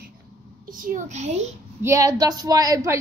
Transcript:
Is she okay? Yeah, that's why I.